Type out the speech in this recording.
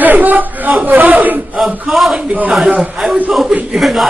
I'm calling because I was hoping you're not.